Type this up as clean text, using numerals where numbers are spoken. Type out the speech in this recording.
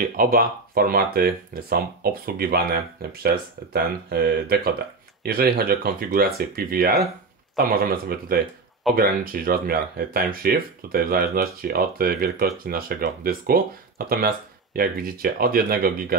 Oba formaty są obsługiwane przez ten dekoder. Jeżeli chodzi o konfigurację PVR, to możemy sobie tutaj ograniczyć rozmiar TimeShift, tutaj w zależności od wielkości naszego dysku. Natomiast jak widzicie, od 1 GB.